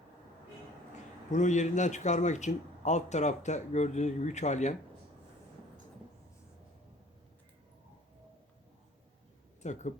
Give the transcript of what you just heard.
Bunu yerinden çıkarmak için alt tarafta gördüğünüz gibi 3 alyan takıp.